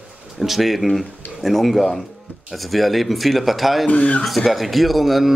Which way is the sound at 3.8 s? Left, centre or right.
Left.